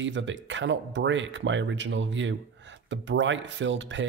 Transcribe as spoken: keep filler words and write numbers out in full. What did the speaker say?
But cannot break my original view. The bright filled page.